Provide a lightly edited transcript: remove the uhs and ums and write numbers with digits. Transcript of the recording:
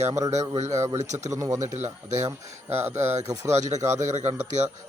ക്യാമറയുടെ വെളിച്ചത്തിലൊന്നും വന്നിട്ടില്ല. അദ്ദേഹം ഗഫൂർ ഹാജിയുടെ ഘാതകരെ കണ്ടെത്തിയ.